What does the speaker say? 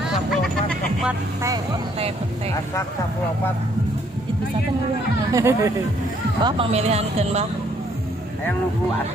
Pete, pete, pete. Asak 14. Itu bisa kan Bah pemilihan kan, Bah. Hayang nu.